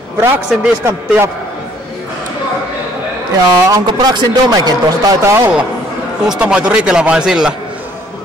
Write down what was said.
Braxin diskanttia. Ja onko Braxin Domekin tuossa? Taitaa olla. Kustomoitu ritilä vain sillä.